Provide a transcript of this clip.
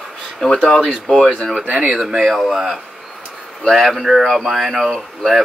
And with all these boys and with any of the male lavender albino,